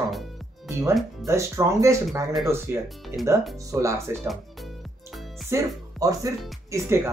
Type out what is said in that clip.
Even the strongest magnetosphere in the solar system. सिर्फ और सिर्फ इसके कारण।